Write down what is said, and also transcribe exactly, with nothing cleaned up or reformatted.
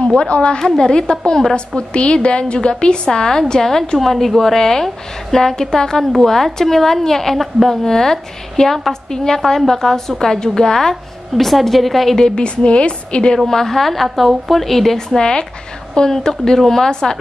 Buat olahan dari tepung beras putih dan juga pisang, jangan cuma digoreng. Nah, kita akan buat cemilan yang enak banget, yang pastinya kalian bakal suka juga. Bisa dijadikan ide bisnis, ide rumahan, ataupun ide snack untuk di rumah saat.